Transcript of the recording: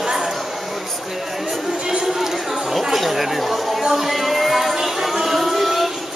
よく寝れるよ。